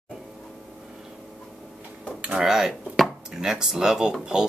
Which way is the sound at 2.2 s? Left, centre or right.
Right.